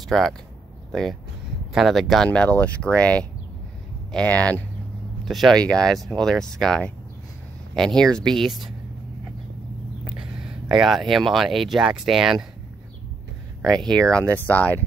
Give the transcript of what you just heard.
Truck, the kind of the gunmetalish gray. And to show you guys, well, there's Sky. And here's Beast. I got him on a jack stand right here on this side.